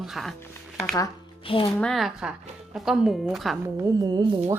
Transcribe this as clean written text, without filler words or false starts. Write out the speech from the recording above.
ค่ะนะคะ แพงมากค่ะ แล้วก็หมูค่ะ หมูหมูหมู